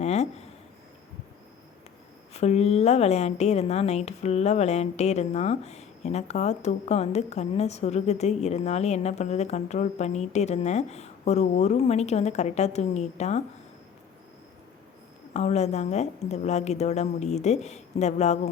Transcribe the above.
ஃபுல்லாக விளையாண்டுட்டே இருந்தான். நைட்டு ஃபுல்லாக விளையாண்டுட்டே இருந்தான். எனக்கா தூக்கம் வந்து கண்ணை சொருகுது. இருந்தாலும் என்ன பண்ணுறது, கண்ட்ரோல் பண்ணிகிட்டு இருந்தேன். ஒரு 1 மணிக்கு வந்து கரெக்டாக தூங்கிட்டான். அவ்வளோதாங்க, இந்த விலாக் இதோட முடியுது. இந்த விலாக்.